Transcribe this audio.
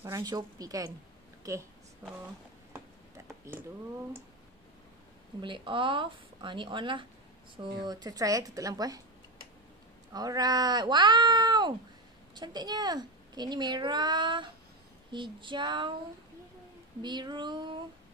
Barang Shopee kan. Okay, so tak tepi dulu. Ni boleh off. Ah, ni on lah. So, kita try eh, tutup lampu eh. Alright. Wow. Cantiknya. Okay, ni merah, hijau, biru.